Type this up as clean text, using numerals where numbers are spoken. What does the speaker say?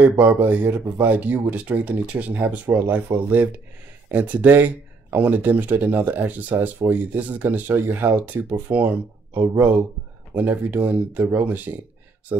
Barbell here to provide you with the strength and nutrition habits for a life well lived. And today, I want to demonstrate another exercise for you. This is going to show you how to perform a row whenever you're doing the row machine. So